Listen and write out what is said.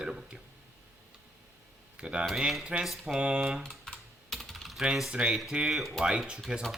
내려볼게요. 그 다음에 transform translate Y축 해서.